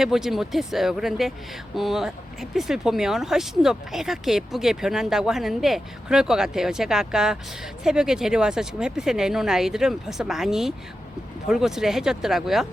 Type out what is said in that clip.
해보진 못했어요. 그런데 햇빛을 보면 훨씬 더 빨갛게 예쁘게 변한다고 하는데 그럴 것 같아요. 제가 아까 새벽에 데려와서 지금 햇빛에 내놓은 아이들은 벌써 많이 볼고스레 해졌더라고요.